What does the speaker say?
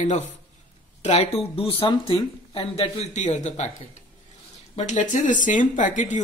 Of try to do something and that will tear the packet. But let's say the same packet you